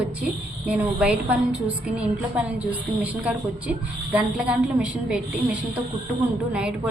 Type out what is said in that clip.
వచ్చి నేను బయట పనులు చూసుకుని, ఇంట్లో పనులు చూసుకుని, మిషన్ కాడికి వచ్చి గంటల గంటలు మిషన్ పెట్టి మిషన్తో కుట్టుకుంటూ నైట్ పూట.